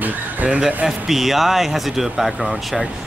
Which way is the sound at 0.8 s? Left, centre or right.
Centre.